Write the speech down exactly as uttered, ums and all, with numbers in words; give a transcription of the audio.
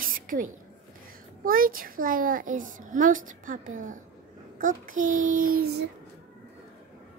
Ice cream. Which flavor is most popular? Cookies.